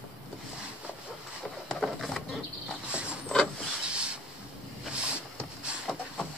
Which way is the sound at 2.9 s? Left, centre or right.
Right.